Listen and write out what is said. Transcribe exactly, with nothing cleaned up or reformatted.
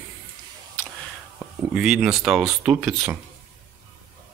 Видно стало ступицу.